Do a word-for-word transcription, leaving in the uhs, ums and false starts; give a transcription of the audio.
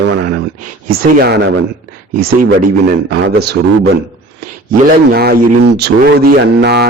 தேவனானவன், இசையானவன், இசை வடிவினன், நாத சுரூபன், இளஞாயிறின் சோதி அண்ணா.